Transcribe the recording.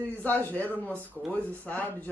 Exagera em umas coisas, sabe? De